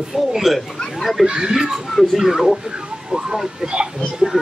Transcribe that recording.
Volgende heb ik niet gezien in de ochtend. Volgens mij is het.